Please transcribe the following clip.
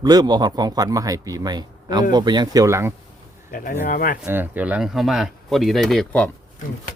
เริ่มเอาหอดของขวัญมาให้ปีใหม่เอาบ่ไปยังเที่ยวหลัง แต่แล้วยังมา เออเที่ยวหลังเข้ามาพอดีได้เลขพร้อม